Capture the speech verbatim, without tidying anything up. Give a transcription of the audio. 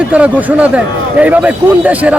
তারা ঘোষণা দেয়। এইভাবে কোন দেশের?